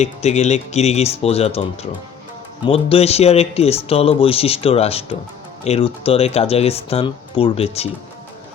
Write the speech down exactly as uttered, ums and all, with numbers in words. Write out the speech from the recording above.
দেখতে গেলে কিরগিজ প্রজাতন্ত্র মধ্য এশিয়ার একটি স্থল বৈশিষ্ট্য রাষ্ট্র। এর উত্তরে কাজাখস্তান, পূর্বে চীন।